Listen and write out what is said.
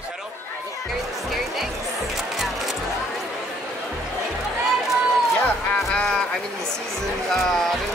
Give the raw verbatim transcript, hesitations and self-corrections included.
Scary, scary things. Yeah. Yeah, uh, uh, I mean the season. Uh, I don't.